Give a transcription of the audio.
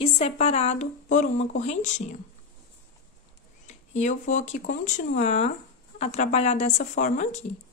E separado por uma correntinha. E eu vou aqui continuar a trabalhar dessa forma aqui.